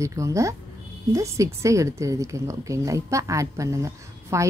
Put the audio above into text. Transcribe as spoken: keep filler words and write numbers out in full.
எழுதிக்கோங்க. இந்த சிக்ஸை எடுத்து எழுதிக்கோங்க, ஓகேங்களா? இப்போ ஆட் பண்ணுங்கள். ஃபைவ்.